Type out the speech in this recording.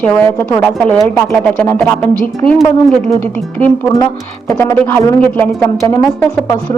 शेवयाचा थोडासा लेअर टाकला. त्याच्यानंतर आपण जी क्रीम बनवून घेतली होती ती क्रीम पूर्ण त्याच्यामध्ये घालून घेतली आणि चमच्याने मस्त असं पसरून.